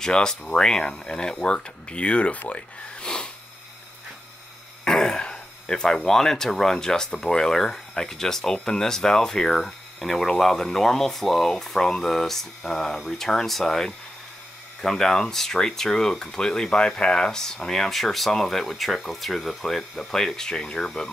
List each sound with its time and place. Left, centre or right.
0.0 s speech: centre
4.8 s throat clearing: centre
6.0 s speech: centre